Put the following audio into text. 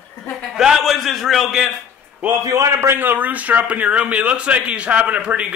That was his real gift. Well, if you want to bring the rooster up in your room, he looks like he's having a pretty good.